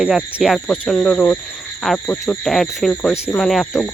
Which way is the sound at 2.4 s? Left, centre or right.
Centre.